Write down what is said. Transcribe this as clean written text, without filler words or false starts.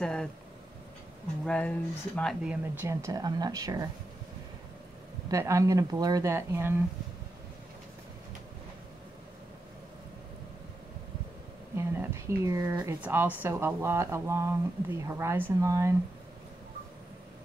A rose, it might be a magenta, I'm not sure. But I'm going to blur that in. And up here, it's also a lot along the horizon line.